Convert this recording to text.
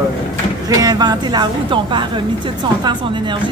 Réinventer la roue, ton père a mis tout son temps, son énergie.